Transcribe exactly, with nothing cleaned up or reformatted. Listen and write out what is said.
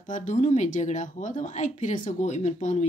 पर दोनों में झगड़ा हुआ। दपान अकि फिर हसा गो यमन पान।